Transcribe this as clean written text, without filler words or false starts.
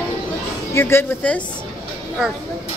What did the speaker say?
You're good with this? Or.